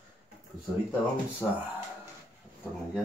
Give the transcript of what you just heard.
Pues ahorita vamos a atornillar.